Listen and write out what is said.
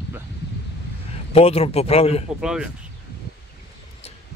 Da. Podrum poplavljen. Poplavljen.